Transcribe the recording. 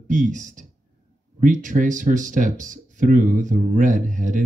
Beast retrace her steps through the red-headed.